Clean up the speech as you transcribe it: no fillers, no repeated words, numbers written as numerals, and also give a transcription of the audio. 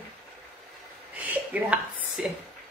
Grazie.